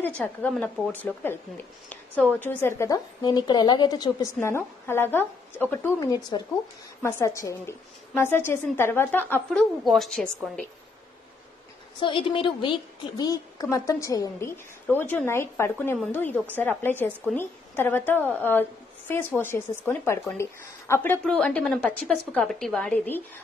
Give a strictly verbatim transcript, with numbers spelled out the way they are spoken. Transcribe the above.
ఇది చక్కగా మన పోర్ట్స్లోకి వెళ్తుంది. సో చూసారు కదా, నేను ఇక్కడ ఎలాగైతే చూపిస్తున్నానో అలాగా ఒక టూ మినిట్స్ వరకు మసాజ్ చేయండి. మసాజ్ చేసిన తర్వాత అప్పుడు వాష్ చేసుకోండి. సో ఇది మీరు వీక్ వీక్ మొత్తం చేయండి. రోజు నైట్ పడుకునే ముందు ఇది ఒకసారి అప్లై చేసుకుని తర్వాత ఫేస్ వాష్ చేసేసుకొని పడుకోండి. అప్పుడప్పుడు అంటే మనం పచ్చి పసుపు కాబట్టి వాడేది.